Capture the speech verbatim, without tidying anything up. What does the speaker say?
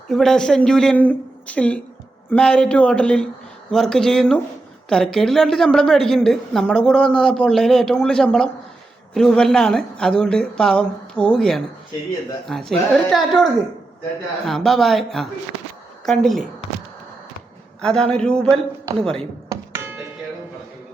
ഇവിടെ cent ജൂലിയൻസിൽ Marriott ഹോട്ടലിൽ work ചെയ്യുന്നു. തരക്കേടില്ലാണ്ട് ശമ്പളം മേടിക്കുന്നുണ്ട്. നമ്മുടെ കൂടെ വന്നത് അപ്പോൾ ഉള്ളതിൽ ഏറ്റവും കൂടുതൽ ശമ്പളം രൂപലിനാണ്. അതുകൊണ്ട് പാവം പോവുകയാണ്. ശരി, എന്താ? ആ ശരി, ഒരു ടാറ്റ കൊടുക്ക്. ആ, ബൈ ബൈ. ആ, കണ്ടില്ലേ, അതാണ് രൂപൽ എന്ന് പറയും. എന്തൊക്കെയാണ്?